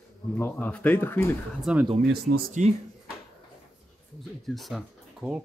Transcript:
No a v tejto chvíli vchádzame do miestnosti. Pozrite sa, koľko